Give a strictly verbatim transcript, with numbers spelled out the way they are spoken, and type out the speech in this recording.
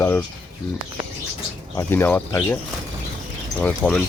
কারোর পাখি নেওয়ার থাকে আমাকে কমেন্ট।